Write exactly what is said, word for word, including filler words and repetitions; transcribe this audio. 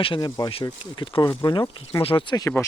Майже не бачу квіткових бруньок. Тут може оце хіба.